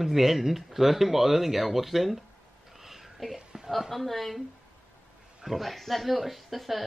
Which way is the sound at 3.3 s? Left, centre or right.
Centre.